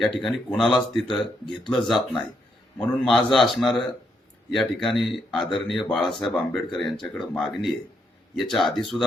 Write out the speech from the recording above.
या ठिकाणी कुणालाच तिथं घेतलं जात नाही. म्हणून माझं असणारं या ठिकाणी आदरणीय बाळासाहेब आंबेडकर यांच्याकडे मागणी आहे. याच्या आधी सुद्धा.